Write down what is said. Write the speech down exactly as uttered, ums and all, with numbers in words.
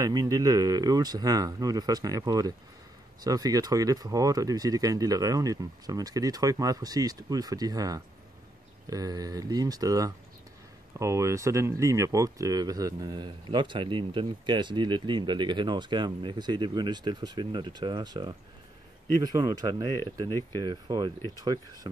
I min lille øvelse her, nu er det første gang, jeg prøver det, så fik jeg trykket lidt for hårdt, og det vil sige, at det gav en lille revne i den. Så man skal lige trykke meget præcist ud for de her øh, limsteder. Og øh, så den lim, jeg brugte, øh, hvad hedder den, øh, Loctite lim, den gav altså lige lidt lim, der ligger hen over skærmen. Jeg kan se, at det begynder lidt stille at forsvinde, når det tørrer, så lige pas på, når du tager den af, at den ikke øh, får et, et tryk, som